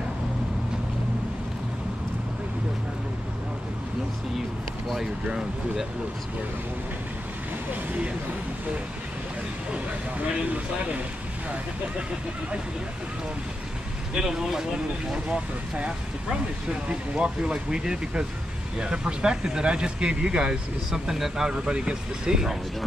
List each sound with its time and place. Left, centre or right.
4.9 s speech: centre
10.1 s speech: right
14.1 s speech: centre
15.1 s speech: right
21.6 s speech: right
22.2 s speech: centre